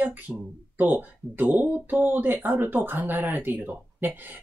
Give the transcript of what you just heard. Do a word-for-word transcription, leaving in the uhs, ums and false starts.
薬品と同等であると考えられていると。ね。